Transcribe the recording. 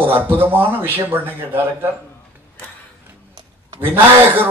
ஒரு அற்புதமான விஷயம் பண்ணீங்க டைரக்டர். விநாயகர்.